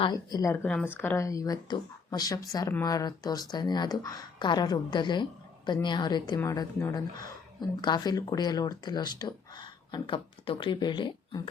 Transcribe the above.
Hi, ಎಲ್ಲರಿಗೂ ನಮಸ್ಕಾರ. ಇವತ್ತು ಮಶಪ್ ಸಾರು ಮಾಡೋದು ತೋರಿಸ್ತಾ ಇದ್ದೀನಿ. ಅದು ಖಾರ ರುಬ್ಬದಲ್ಲೇ. ಬನ್ನಿ, ಯಾವ ರೀತಿ ಮಾಡೋದು ನೋಡೋಣ. ಒಂದು ಕಾಫಿಲಿ ಕುಡಿಯಲು ಹೊಡ್ತಿಲ್ಲ ಅಷ್ಟು ಒಂದು ಕಪ್ ತೊಗರಿಬೇಳೆ, ಒಂದು.